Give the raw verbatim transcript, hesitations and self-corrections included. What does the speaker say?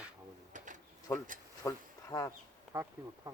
졸, 졸탁. 탁, 탁.